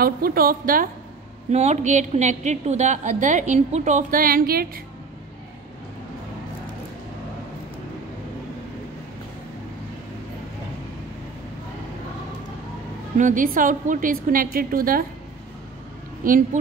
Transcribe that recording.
Output of the NOT gate connected to the other input of the AND gate. Now this output is connected to the input.